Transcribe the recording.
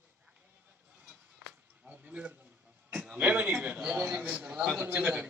మేమే నీకు పెడతాం. చిన్న.